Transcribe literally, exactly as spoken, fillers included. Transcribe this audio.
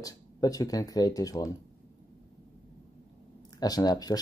But you can create this one as an app yourself.